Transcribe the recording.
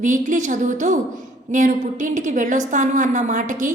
Weekly చదువుతూ నేను పుట్టింటికి వెళ్ళొస్తాను అన్న మాటకి.